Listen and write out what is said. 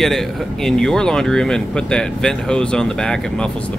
Get it in your laundry room and put that vent hose on the back. It muffles the